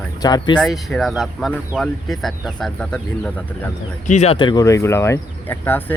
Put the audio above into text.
চার পিস। একটাই সেরা জাত মানের কোয়ালিটি, চারটা চার জাতের ভিন্ন জাতের গাভী ভাই। কি জাতের গরু এগুলা ভাই? একটা আছে।